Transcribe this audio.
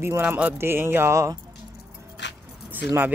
When I'm updating y'all. This is my